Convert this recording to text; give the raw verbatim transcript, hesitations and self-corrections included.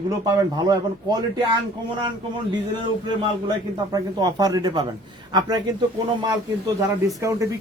এগুলো পাবেন ভালো এবং quality uncommon uncommon ডিজাইনের উপরে মালগুলো কিন্তু আপনারা কিন্তু অফার রেটে পাবেন। আপনারা কিন্তু কোনো মাল কিন্তু যারা ডিসকাউন্টে।